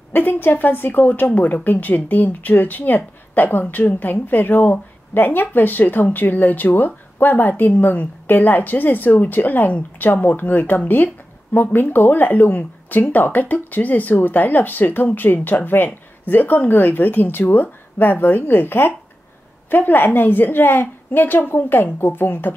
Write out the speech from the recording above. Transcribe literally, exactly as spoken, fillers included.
Đức Thánh Cha Phanxicô trong buổi đọc kinh truyền tin trưa Chủ nhật tại quảng trường Thánh Phêrô đã nhắc về sự thông truyền lời Chúa qua bài tin mừng kể lại Chúa Giêsu chữa lành cho một người câm điếc, một biến cố lạ lùng chứng tỏ cách thức Chúa Giêsu tái lập sự thông truyền trọn vẹn giữa con người với Thiên Chúa và với người khác. Phép lạ này diễn ra ngay trong khung cảnh của vùng thập.